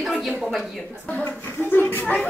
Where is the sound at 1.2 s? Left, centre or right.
Left.